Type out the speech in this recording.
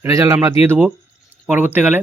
Result আমরা দিয়ে দেবো পরবর্তীকালে।